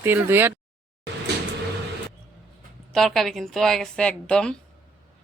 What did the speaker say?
তিল ধুয়ে তরকারি কিন্তু হয়ে গেছে একদম।